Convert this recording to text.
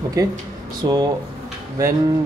Okay, so when